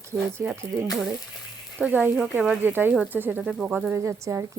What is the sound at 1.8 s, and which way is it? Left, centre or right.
Speech, centre.